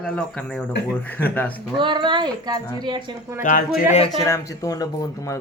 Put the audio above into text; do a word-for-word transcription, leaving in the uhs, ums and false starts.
लोकांना एवढं बोर करत असतो. बोर नाही, कालची रिॲक्शन. कालचे रिॲक्शन आमचे तोंड बघून तुम्हाला.